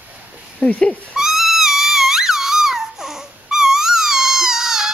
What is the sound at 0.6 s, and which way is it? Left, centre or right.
Speech, left.